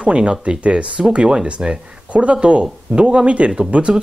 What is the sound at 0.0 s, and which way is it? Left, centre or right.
Speech, centre.